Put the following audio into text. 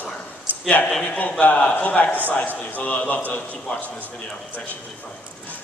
Yeah, can we pull back the slides, please? Although I'd love to keep watching this video. It's actually pretty funny.